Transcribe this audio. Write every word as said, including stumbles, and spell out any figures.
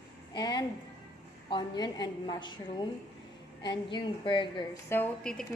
And onion and mushroom. And yung burger. So, titikman.